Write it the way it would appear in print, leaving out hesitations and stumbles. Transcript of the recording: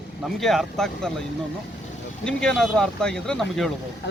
ನಮಗೆ ಅರ್ಥ ಆಗ್ತಾಯಿಲ್ಲ ಇನ್ನೂ. ನಿಮ್ಗೇನಾದರೂ ಅರ್ಥ ಆಗಿದ್ರೆ ನಮ್ಗೆ ಹೇಳ್ಬೋದು.